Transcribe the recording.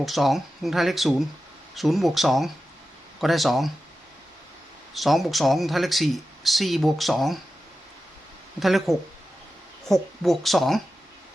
วก2ลงท้ายเลข0 0บวก2ก็ได้2 2บวก2ลงท้ายเลข4 4บวก2ลงท้ายเลข6 6บวก2